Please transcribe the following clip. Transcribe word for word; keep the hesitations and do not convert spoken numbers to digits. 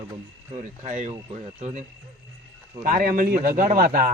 થોડી ખાય એવું કોઈ હતું નહીં. તારે અમને રગાડવા તા.